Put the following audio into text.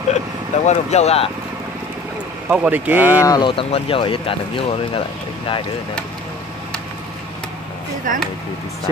တင်းဝၼ်းဢမ်ႇယဝ်ႉဢႃႈ။ ႁဝ်းၵေႃႈလႆႈၵိၼ်။ လူဝ်ႇတင်းဝၼ်းယဝ်ႉ ႁဵတ်းၵၢၼ်ၼႆႉ ယဝ်ႉလႄႈၵေႃႈ ငၢႆႈၵႂႃႇၼႃႇ။ ၼႆႉၶိုဝ်းတီႈသၢင်ႈ